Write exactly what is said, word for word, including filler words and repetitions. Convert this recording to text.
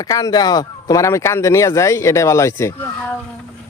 কান দেহ তোমার আমি কান্দে নিয়ে যাই, এটাই ভালো হয়েছে।